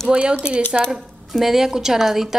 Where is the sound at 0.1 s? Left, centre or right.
Right.